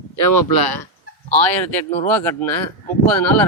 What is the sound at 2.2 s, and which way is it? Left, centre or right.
Speech, centre.